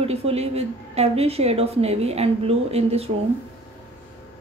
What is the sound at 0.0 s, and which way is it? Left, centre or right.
A woman's voice, right.